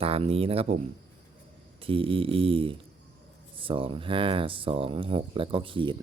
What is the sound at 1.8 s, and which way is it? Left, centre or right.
Speech, right.